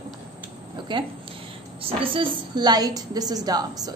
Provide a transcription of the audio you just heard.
Okay, so this is light, this is dark. So